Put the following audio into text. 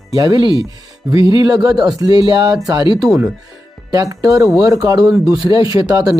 यावेळी विहिरीलगत असलेल्या चारीतून ट्रॅक्टर वर काढून दुसऱ्या शेतात.